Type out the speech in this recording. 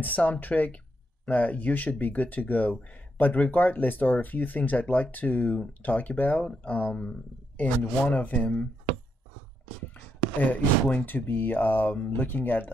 SumTrig, you should be good to go. But regardless, there are a few things I'd like to talk about, and one of them is going to be looking at